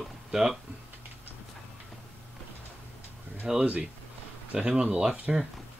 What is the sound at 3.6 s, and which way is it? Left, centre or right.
Speech, centre.